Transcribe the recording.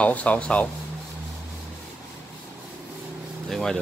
666. Đây ngoài đường.